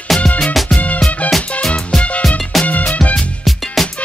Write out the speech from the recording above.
(no speech)